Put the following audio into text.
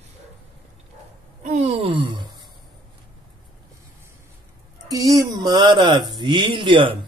Que maravilha!